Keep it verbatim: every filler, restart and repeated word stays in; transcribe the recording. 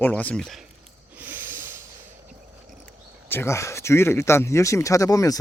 올라왔습니다. 제가 주위를 일단 열심히 찾아보면서.